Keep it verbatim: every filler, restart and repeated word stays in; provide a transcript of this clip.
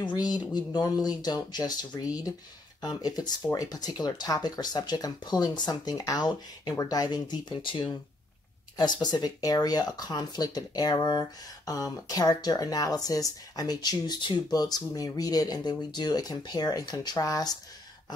Read, we normally don't just read. Um, if it's for a particular topic or subject, I'm pulling something out and we're diving deep into a specific area, a conflict, an error, um, character analysis. I may choose two books, we may read it, and then we do a compare and contrast.